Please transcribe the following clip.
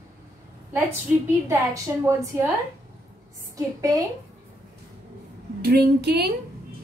Let's repeat the action words here. Skipping, drinking,